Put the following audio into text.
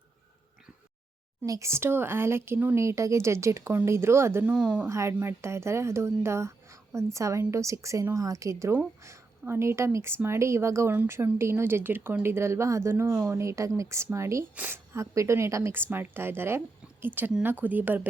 Next ಏಲಕ್ಕಿನೂ ನೀಟಾಗಿ ಜಜ್ಜಿಟ್ಕೊಂಡಿದ್ರು, ಅದನ್ನು add ಮಾಡ್ತಾಯಿದ್ದಾರೆ. ಅದೊಂದು 7 to 6 ಏನೋ ಹಾಕಿದರು. ನೀಟಾಗಿ ಮಿಕ್ಸ್ ಮಾಡಿ ಇವಾಗ ಒಣ ಶುಂಠಿನೂ ಜಜ್ಜಿಟ್ಕೊಂಡಿದ್ರಲ್ವ, ಅದನ್ನು ನೀಟಾಗಿ ಮಿಕ್ಸ್ ಮಾಡಿ ಹಾಕಿಬಿಟ್ಟು ನೀಟಾಗಿ ಮಿಕ್ಸ್ ಮಾಡ್ತಾಯಿದ್ದಾರೆ. ಇದು ಚೆನ್ನಾಗಿ ಕುದಿ ಬರಬೇಕು.